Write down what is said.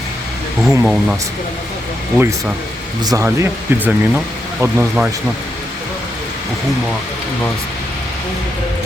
Гума у нас лиса взагалі під заміну однозначно. Гума у нас.